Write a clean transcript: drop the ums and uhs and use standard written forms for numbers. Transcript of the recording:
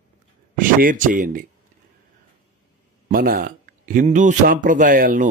Share చేయండి. మన హిందూ సాంప్రదాయాలను.